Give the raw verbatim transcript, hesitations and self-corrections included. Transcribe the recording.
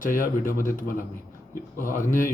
या व्हिडिओमध्ये तुम्हाला मी आग्नेय.